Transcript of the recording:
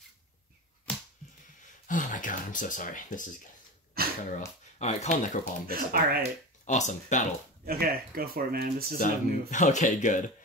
Oh my god, I'm so sorry. This is kind of rough. Alright, call Necropalm, basically. Alright. Awesome. Battle. Okay, go for it, man. This is no move. Okay, good.